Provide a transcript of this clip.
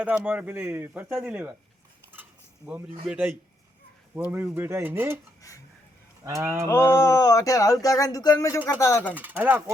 હતા મારે પેલી પ્રસાદી લેવા. ગોમરી બેઠાઈ. ગોમરી બેઠા ને. હા. ઓ, અત્યારે રાહુલ કાકાની દુકાનમાં શું કરતા હતા તમે? અલા.